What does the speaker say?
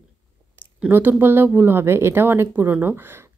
নতুন বললেও ভুল হবে, এটাও অনেক পুরনো।